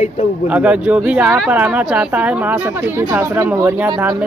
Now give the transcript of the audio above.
अगर जो भी यहाँ पर आना चाहता है महाशक्तिपीठ आश्रम महुअरिया धाम में।